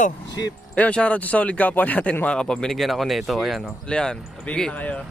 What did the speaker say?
Sheep. Ayun, shoutout sa solid kapwa natin mga kapwa. Binigyan ako nito. Ayan, oh. Ayan. Sige. Na kayo.